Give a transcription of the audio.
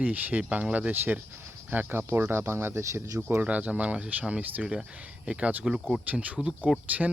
সেই বাংলাদেশের কাপলরা, বাংলাদেশের যুগলরা, বাংলাদেশের স্বামী স্ত্রীরা এই কাজগুলো করছেন, শুধু করছেন।